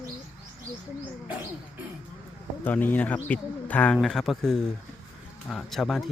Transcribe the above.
ตอนนี้นะครับปิดทางนะครับก็คือ ชาวบ้านที่